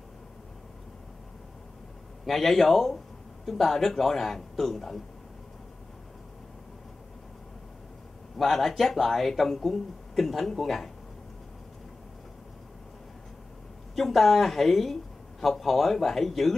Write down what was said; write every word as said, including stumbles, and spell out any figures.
Ngài dạy dỗ chúng ta rất rõ ràng, tường tận và đã chép lại trong cuốn Kinh Thánh của Ngài. Chúng ta hãy học hỏi và hãy giữ.